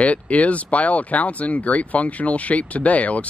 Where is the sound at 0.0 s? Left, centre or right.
Left.